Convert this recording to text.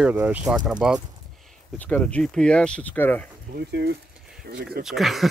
Here that I was talking about. It's got a GPS, it's got a Bluetooth. It's got,